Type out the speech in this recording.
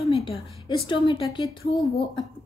Stomata के through वो।